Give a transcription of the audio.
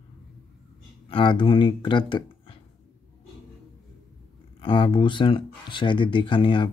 आधुनिकृत आभूषण शायद देखा नहीं आप।